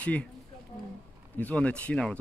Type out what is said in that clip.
7，你坐那7那儿，我坐。